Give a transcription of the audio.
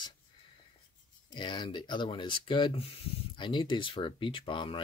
And the other one is good. I need these for a beach bomb, right?